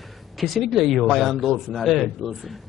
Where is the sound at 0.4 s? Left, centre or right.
Centre.